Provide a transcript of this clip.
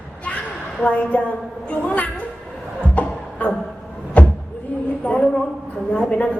ยัง ไวจัง อยู่ข้างหลัง เอ้า รีบร้อนแล้วร้อน เขาย้ายไปนั่ง